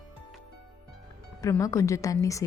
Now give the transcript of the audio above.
அப்புறமா கொஞ்சம் தண்ணி.